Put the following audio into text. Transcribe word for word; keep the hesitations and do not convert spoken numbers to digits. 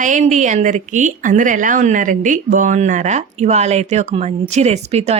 Hi అండి అందరికీ. అందరు ఎలా ఉన్నారండి? బాగున్నారా? ఇవాళ అయితే ఒక మంచి రెసిపీతో.